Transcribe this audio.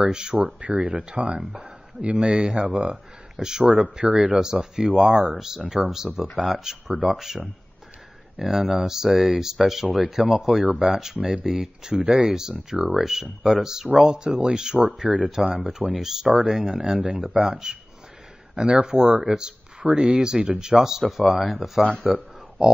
Very short period of time. You may have a short a period as a few hours in terms of the batch production. In, say, specialty chemical, your batch may be 2 days in duration, but it's a relatively short period of time between you starting and ending the batch. And therefore, it's pretty easy to justify the fact that all